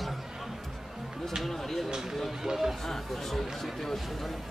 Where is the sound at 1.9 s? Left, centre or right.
Centre.